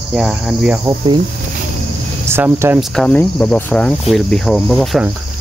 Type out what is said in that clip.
Yeah, and we are hoping sometimes coming Baba Frank will be home. Baba Frank.